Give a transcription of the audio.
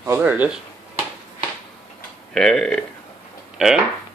Oh, there it is. Hey. And?